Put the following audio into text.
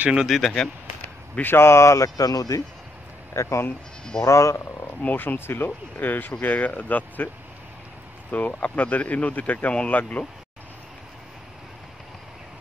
নদী দেখেন, বিশাল একটা নদী। এখন ভরা মৌসুম ছিল, শুকিয়ে যাচ্ছে। তো আপনাদের এই নদীটা কেমন লাগলো?